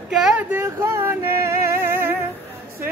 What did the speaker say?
कैद खाने।